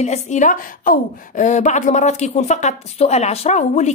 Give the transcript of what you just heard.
الأسئلة، أو بعض المرات كيكون فقط السؤال 10 هو اللي.